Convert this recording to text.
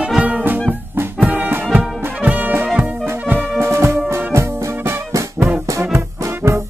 (no speech)